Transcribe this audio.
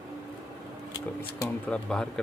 तो इसको हम थोड़ा बाहर कर।